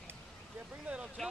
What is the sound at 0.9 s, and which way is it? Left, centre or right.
Speech, right.